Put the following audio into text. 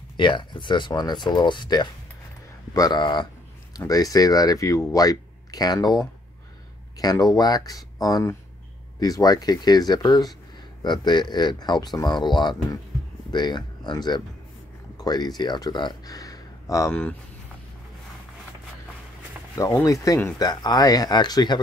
Yeah, it's this one. It's a little stiff. But they say that if you wipe candle wax on these YKK zippers, that it helps them out a lot and they unzip quite easy after that. The only thing that I actually have a